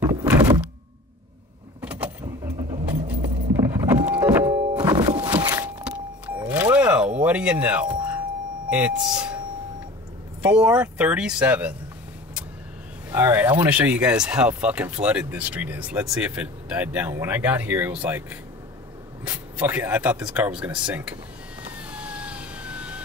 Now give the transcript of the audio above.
Well, what do you know? It's 4:37. All right, I want to show you guys how fucking flooded this street is. Let's see if it died down. When I got here, it was like, fuck it, I thought this car was gonna sink.